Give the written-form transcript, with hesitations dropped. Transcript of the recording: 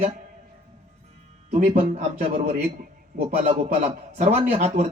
तुम्ही पण आमच्या बरोबर एक गोपाला गोपाला सर्वांनी हात वर.